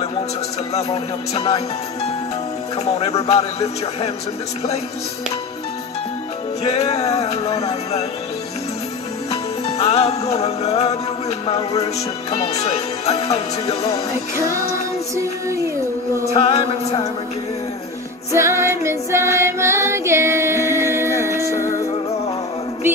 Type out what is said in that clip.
Wants us to love on him tonight. Come on, everybody, lift your hands in this place. Yeah, Lord, I love you. I'm gonna love you with my worship. Come on, say it. I come to you, Lord. I come to you, Lord. Time and time again. Time and time again. Answer the Lord.